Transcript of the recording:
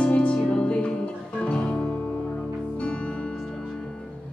Me to believe.